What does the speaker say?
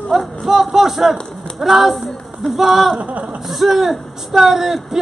Poszedł! Raz, dwa, trzy, cztery, pięć.